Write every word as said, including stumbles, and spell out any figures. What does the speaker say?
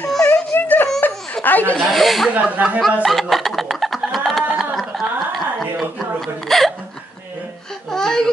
힘들어. 아이고. 나, 나 군대 가서 나 해봤어 이거 보고. 아, 아, 내 어깨로 가지고. 네. 아이고.